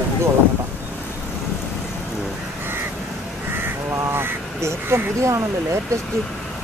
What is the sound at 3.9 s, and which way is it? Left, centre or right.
Speech, right.